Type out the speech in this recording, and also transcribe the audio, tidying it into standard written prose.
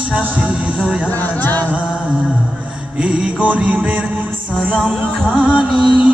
সাথে লয়া যা, এই গরিবের সালাম খানি।